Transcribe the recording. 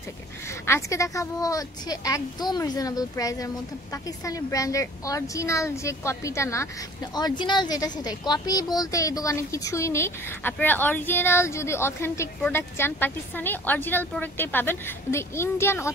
থেকে। আজকে দেখাবো হচ্ছে একদম রিজনেবল প্রাইসের মধ্যে পাকিস্তানি ব্র্যান্ডের অরিজিনাল যে কপিটা না, অরিজিনাল যেটা সেটাই, কপি বলতে এই দোকানে কিছুই নেই। আপনারা অরিজিনাল যদি অথেন্টিক প্রোডাক্ট চান পাকিস্তানি অরিজিনাল প্রোডাক্টই পাবেন। যদি ইন্ডিয়ান।